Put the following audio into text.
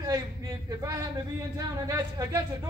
Hey, if I happen to be in town, I got your door.